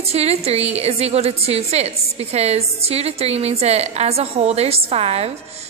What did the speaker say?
2 to 3 is equal to 2/5 because 2 to 3 means that as a whole there's 5.